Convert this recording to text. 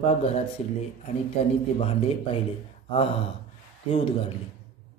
स्वयंपाकघरात शिरले आणि त्यांनी ते भांडे पाहिले. "आहा!" ते उद्गारले.